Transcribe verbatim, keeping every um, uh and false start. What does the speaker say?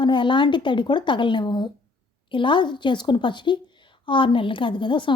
మనం ఎలాంటి తడి కూడా తగలనివ్వము. ఇలా చేసుకున్న పచ్చడి ఆరు నెలలు కాదు కదా.